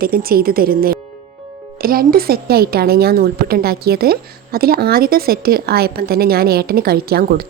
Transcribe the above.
ചെയ്തു തരുന്നത്. രണ്ട് സെറ്റായിട്ടാണ് ഞാൻ നൂൽപുട്ടുണ്ടാക്കിയത്. അതിൽ ആദ്യത്തെ സെറ്റ് ആയപ്പം തന്നെ ഞാൻ ഏട്ടന് കഴിക്കാൻ കൊടുത്തു.